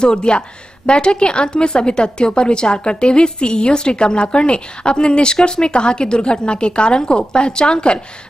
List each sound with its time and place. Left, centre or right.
0.0 s a woman's voice: left